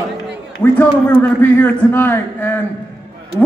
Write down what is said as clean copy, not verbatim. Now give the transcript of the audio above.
We told them we were going to be here tonight, and